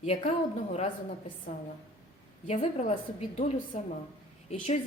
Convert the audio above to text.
Яка одного разу написала: "Я вибрала собі долю сама, і що